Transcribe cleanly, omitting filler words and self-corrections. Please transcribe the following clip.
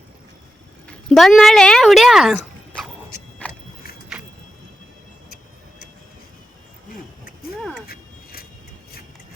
ಬಂದ್ ಮಾಡೆ ಉಡಿಯ.